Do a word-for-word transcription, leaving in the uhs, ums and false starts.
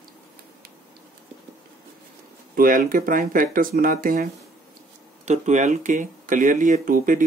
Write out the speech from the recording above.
Twelve के prime factors बनाते हैं तो ट्वेल्व के क्लियरली ये टू पे।